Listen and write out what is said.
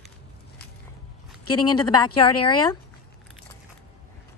Getting into the backyard area.